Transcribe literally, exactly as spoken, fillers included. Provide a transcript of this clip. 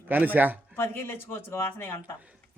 కానీ శా పది కేజీలు తెచ్చుకోవచ్చు వాసన అంతా.